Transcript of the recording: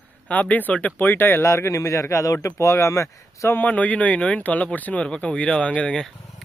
அப்படின்னு சொல்லிட்டு போயிட்டா எல்லாருக்கும் நிம்மதியாக இருக்குது. அதை விட்டு போகாமல் சும்மா நொய் நொய் நொயின்னு தொல்லை பிடிச்சின்னு ஒரு பக்கம் உயிராக வாங்குதுங்க.